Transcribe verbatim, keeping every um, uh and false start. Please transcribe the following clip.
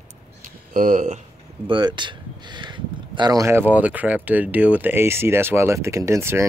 Uh, but I don't have all the crap to deal with the A C. That's why I left the condenser in.